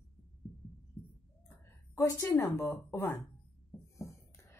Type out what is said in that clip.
Question number 1.